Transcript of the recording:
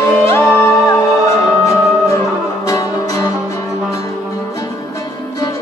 (no speech)